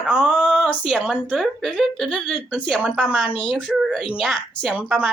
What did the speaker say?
อ๋อ เสียงมัน เสียงมันประมาณนี้ อย่างเงี้ย เสียงมันประมาณ